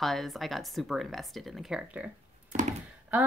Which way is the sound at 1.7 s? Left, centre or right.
Centre.